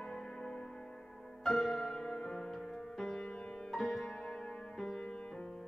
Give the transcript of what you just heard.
(no speech)